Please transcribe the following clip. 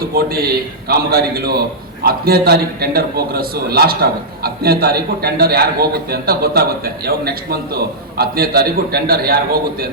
ಕೋಟಿ ಕಾಮಗಾರಿಗಳು 10ನೇ ತಾರೀಕು tender progress last ಆಗುತ್ತೆ. 10ನೇ ತಾರೀಕು ಟೆಂಡರ್ ಯಾರಿಗೆ ಹೋಗುತ್ತೆ ಅಂತ ಗೊತ್ತಾಗುತ್ತೆ. ಯಾವಾಗ ನೆಕ್ಸ್ಟ್ ಮಂತ್ 10ನೇ ತಾರೀಕು ಟೆಂಡರ್ ಯಾರಿಗೆ ಹೋಗುತ್ತೆ.